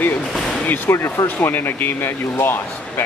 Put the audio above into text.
You scored your first one in a game that you lost.